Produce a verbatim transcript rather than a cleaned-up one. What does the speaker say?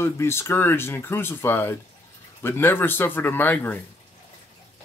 Be scourged and crucified, but never suffered a migraine.